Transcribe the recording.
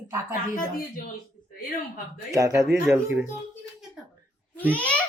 টাকা দিয়ে জল খেতে হয়, এরম ভাবতো। টাকা দিয়ে জল কিনে। জল কিনে খেতে হয়। তুই।